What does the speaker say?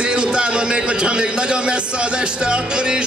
Délutánon, még hogyha még nagyon messze az este, akkor is.